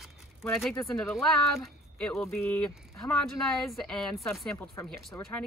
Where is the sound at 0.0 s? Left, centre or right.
Centre.